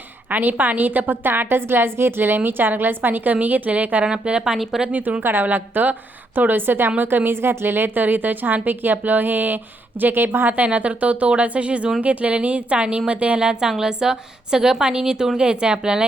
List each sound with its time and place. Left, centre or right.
0.3 s a woman's voice: right
4.0 s a woman's voice: centre
4.9 s a woman's voice: right
5.2 s a woman's voice: right; by 16.0 s centre